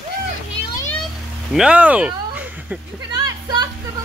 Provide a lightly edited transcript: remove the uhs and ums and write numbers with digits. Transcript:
Helium? No! No. You cannot suck the